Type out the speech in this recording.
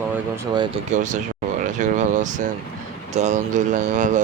আলাইকুম সবাই। তো কি অবস্থা সবার? আশা করি ভালো আছেন। তো আলহামদুলিল্লাহ আমি ভালো।